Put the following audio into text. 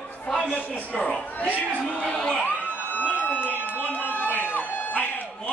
I met this girl. She was moving away. Literally 1 month later, I had one.